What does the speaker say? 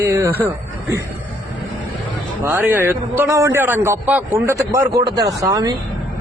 பாருங்க எத்தனை வண்டி அடங்க அப்பா குண்டத்துக்கு பாரு கூட்டத்தை சாமி.